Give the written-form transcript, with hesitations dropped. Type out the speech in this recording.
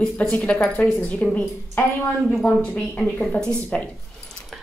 With particular characteristics. You can be anyone you want to be and you can participate.